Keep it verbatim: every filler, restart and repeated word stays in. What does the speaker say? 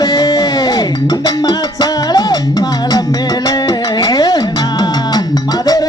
மங்கம்மா சாலை மாலம் மேலே நான் மதுரை.